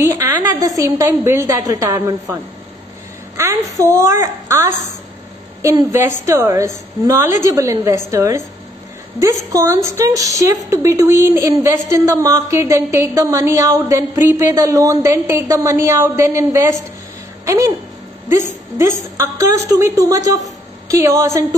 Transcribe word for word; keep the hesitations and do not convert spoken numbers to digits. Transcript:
And at the same time build that retirement fund. And for us investors, knowledgeable investors, this constant shift between invest in the market, then take the money out, then prepay the loan, then take the money out, then invest. I mean, this, this occurs to me too much of chaos and too